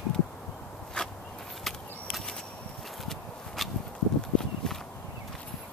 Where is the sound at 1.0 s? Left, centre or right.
Centre.